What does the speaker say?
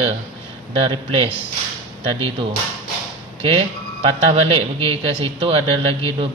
Dah replace tadi tu. Okey, patah balik pergi ke situ, ada lagi dua.